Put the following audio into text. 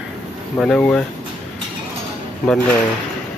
बने हुए हैं, बन रहे हैं।